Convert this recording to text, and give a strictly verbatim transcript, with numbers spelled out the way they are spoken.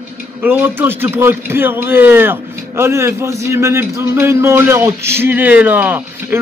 Alors attends, je te prends avec pervers. Allez, vas-y, mets, les, mets une main en l'air, enculé, là. Et